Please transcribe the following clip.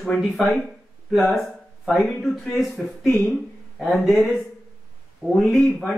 25 plus 5 into 3 is 15, and there is only one.